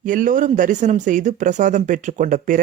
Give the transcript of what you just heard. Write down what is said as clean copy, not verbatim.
எல்லோரும் தரிசனம் செய்து பிரசாதம் பெற்றுக்கொண்ட பிறகு.